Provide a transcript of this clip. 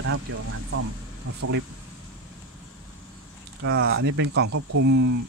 นะครับเกี่ยวกับงานซ่อมรถโฟล์คลิฟต์ ก็อันนี้เป็นกล่องควบคุม